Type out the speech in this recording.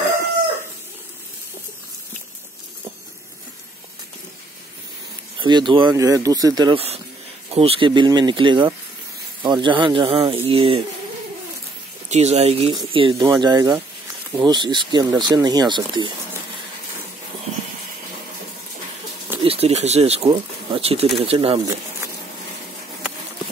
अब ये धुआं जो है दूसरी तरफ घूस के बिल में निकलेगा और जहाँ जहाँ ये चीज़ आएगी ये धुआं जाएगा, घूस इसके अंदर से नहीं आ सकती है। इस तरीके से इसको अच्छी तरीके से ढांप दें।